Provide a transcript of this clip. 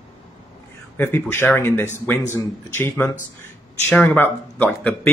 We have people sharing in this wins and achievements, sharing about like the